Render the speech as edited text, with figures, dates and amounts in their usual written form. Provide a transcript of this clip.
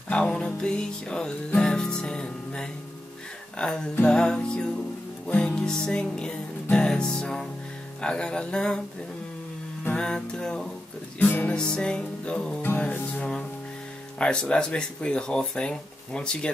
I wanna be your left-hand man. I love you when you're singing that song. I got a lump in my throat, 'cause you're gonna sing the words wrong. Alright, so that's basically the whole thing. Once you get